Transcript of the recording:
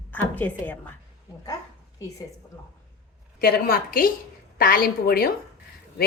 Of చేసేయమ్మా. ఇంకా తీసేసుకుందాం. తిరగమాతకి తాలింపు వడియం.